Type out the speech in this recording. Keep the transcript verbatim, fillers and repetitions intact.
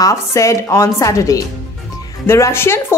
Said on Saturday. The Russian